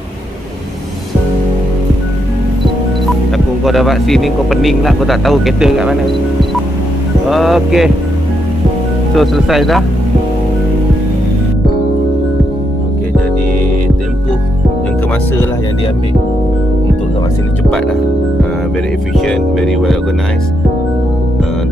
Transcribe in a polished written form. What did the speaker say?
Takut kau dah vaksin ni kau pening lah, kau tak tahu kereta kat mana. Okey. So selesai dah. Okey, jadi tempoh jangka masa lah yang dia ambil untuk vaksin ni cepat lah. Very efficient, very well organized.